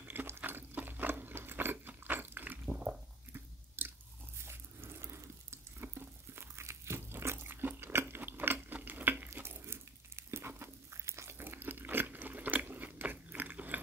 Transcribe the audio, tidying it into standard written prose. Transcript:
(no speech)